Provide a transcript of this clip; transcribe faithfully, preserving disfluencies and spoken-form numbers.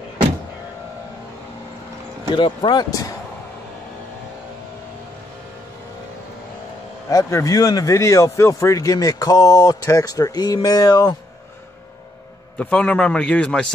Get up front. After viewing the video, feel free to give me a call, text, or email. The phone number I'm gonna give you is my